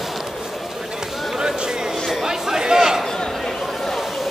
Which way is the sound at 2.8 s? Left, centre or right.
Centre.